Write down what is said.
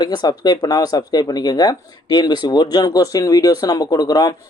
வரைக்கும் சப்ஸ்கிரைப் பண்ணாமல் சப்ஸ்கிரைப் பண்ணிக்கோங்க. TNPSC original question வீடியோஸும் நம்ம கொடுக்குறோம்.